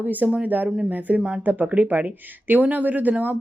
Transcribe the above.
ઇસમોને દારૂની મહેફિલ માણતા પકડી પાડી તેઓના વિરુદ્ધ નવા.